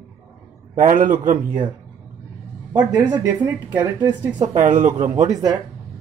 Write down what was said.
Parallelogram here. But there is a definite characteristics of parallelogram. What is that?